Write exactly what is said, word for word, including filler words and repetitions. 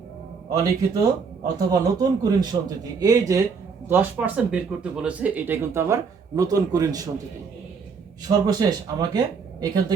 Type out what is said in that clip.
অলিখিত অথবা নতুন কুরিন সঞ্চিতি। এই যে দশ পার্সেন্ট বের করতে বলেছে, এটা কিন্তু আমার নতুন কুরিন সঞ্চিতি। সর্বশেষ আমাকে এখান থেকে।